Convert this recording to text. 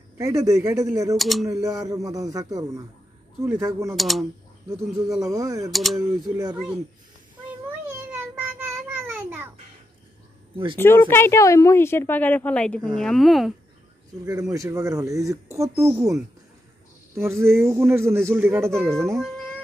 কাইটা দেই, কাইটা দিলে আর উকুন হইলে আর মাথা থাকতে পারবো না, চুলই থাকবো না তখন, নতুন চুল জ্বালাবো, এরপরে ওই চুলে আর উকুন। চুল কাইটা ওই মহিষের পাগারে ফেলাই দিব নি আম্মু। চুল কেটে মহিষের বাগারে ফেলে। এই যে কত উকুন, তোমার যে এই উকুনের জন্য এই চুলটি কাটা দরকার জানো?